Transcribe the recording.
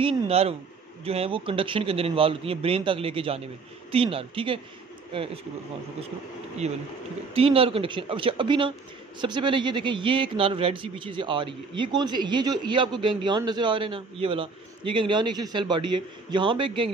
तीन नर्व जो है वो कंडक्शन के अंदर इन्वॉल्व होती हैं ब्रेन तक लेके जाने में, तीन नर्व, ठीक है। इसके ऊपर फोकस करो, ये वाली, ठीक है, तीन नर्व कंडक्शन। अच्छा अभी ना सबसे पहले ये देखें, ये एक नर्व रेड सी पीछे से आ रही है, ये कौन सी, ये जो ये आपको गैंग्लियन नज़र आ रहा है ना, ये वाला, ये ganglion actually cell body है। यहाँ पे एक।